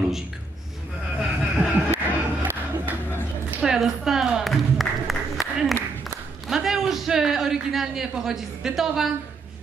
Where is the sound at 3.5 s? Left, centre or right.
Centre.